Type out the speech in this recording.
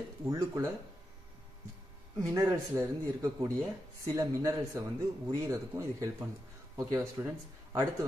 உள்ளுக்குள்ள மினரல்ஸ்ல இருந்து இருக்கக்கூடிய சில மினரல்ஸை வந்து உரியறதுக்கும் இது ஹெல்ப் பண்ணுது. ஓகேவா ஸ்டூடெண்ட்ஸ்? அடுத்து.